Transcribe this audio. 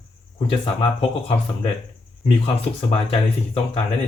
คุณจะสามารถพบกับความสำเร็จ มีความสุขสบายใจในสิ่งที่ต้องการได้ใน